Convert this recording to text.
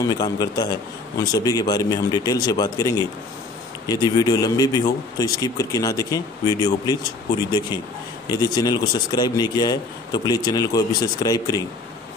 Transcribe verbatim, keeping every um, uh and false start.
में काम करता है, उन सभी के बारे में हम डिटेल से बात करेंगे। यदि वीडियो लंबी भी हो तो स्किप करके ना देखें, वीडियो को प्लीज़ पूरी देखें। यदि चैनल को सब्सक्राइब नहीं किया है तो प्लीज़ चैनल को अभी सब्सक्राइब करें।